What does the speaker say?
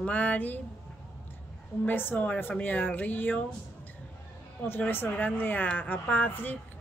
Mari. Un beso a la familia Río. Otro beso grande a Patrick.